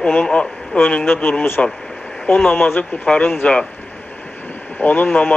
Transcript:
Onun önündə durmusan. O namazı qurtarınca onun namazı.